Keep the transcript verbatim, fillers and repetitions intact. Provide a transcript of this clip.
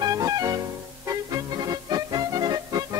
(no speech)